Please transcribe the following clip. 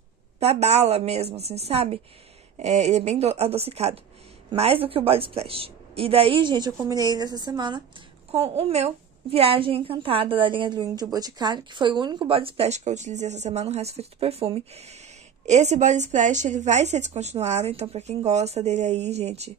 Pra bala mesmo, assim, sabe? Ele é bem adocicado. Mais do que o Body Splash. E daí, gente, eu combinei ele essa semana com o meu Viagem Encantada, da linha do Índio Boticário, que foi o único Body Splash que eu utilizei essa semana, o resto foi tudo perfume. Esse Body Splash, ele vai ser descontinuado, então pra quem gosta dele aí, gente,